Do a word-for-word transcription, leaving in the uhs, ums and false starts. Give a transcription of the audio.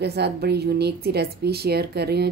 के साथ बड़ी यूनिक सी रेसिपी शेयर कर रही हूँ।